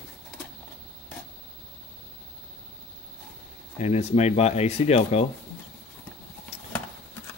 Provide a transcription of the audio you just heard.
And it's made by ACDelco.